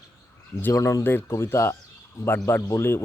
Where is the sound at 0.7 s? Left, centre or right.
Left.